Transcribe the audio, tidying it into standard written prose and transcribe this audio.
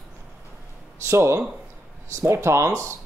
So, small towns.